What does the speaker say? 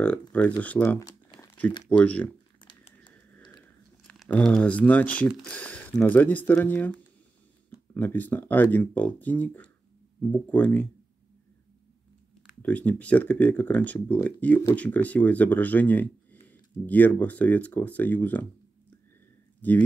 произошла чуть позже. Значит, на задней стороне написано «Один полтинник» буквами. То есть не 50 копеек, как раньше было. И очень красивое изображение герба Советского Союза.